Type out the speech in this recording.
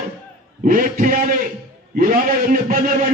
Wait చేయాలి. ఇలాగ ఎన్ని ఇబ్బందులు.